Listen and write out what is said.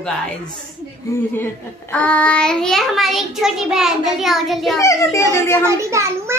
Guys. और ये हमारी एक छोटी बहन, जल्दी आओ जल्दी आओ जल्दी जल्दी। हम बड़ी बहन हूँ मैं।